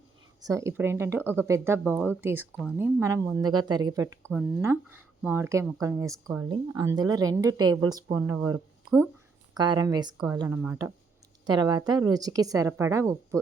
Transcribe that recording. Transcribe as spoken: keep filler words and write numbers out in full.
So ఇప్పుడు ఏంటంటే ఒక పెద్ద బౌల్ తీసుకొని మనం ముందుగా తరిగి పెట్టుకున్న మామిడికాయ ముక్కలను వేసుకోవాలి. అందులో రెండు టేబుల్ స్పూన్ల వరకు కారం వేసుకోవాలన్నమాట. తర్వాత రుచికి సరిపడా ఉప్పు.